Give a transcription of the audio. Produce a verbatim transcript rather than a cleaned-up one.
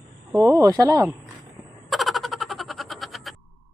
Oo, isa lang.